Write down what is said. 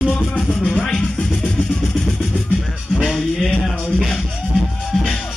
Across on the right. Oh yeah, oh yeah.